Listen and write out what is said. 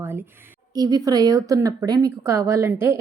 ఇవి ఫ్రై అవుతున్నప్పుడే మీకు కావాలంటే.